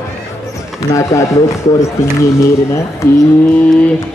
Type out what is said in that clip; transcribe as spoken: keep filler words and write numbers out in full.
Накатывает, скорости немерено и...